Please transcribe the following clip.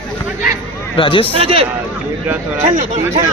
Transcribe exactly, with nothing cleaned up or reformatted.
Rajesh.